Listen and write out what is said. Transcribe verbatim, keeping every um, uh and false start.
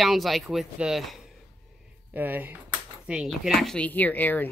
Sounds like with the uh, thing. You can actually hear air in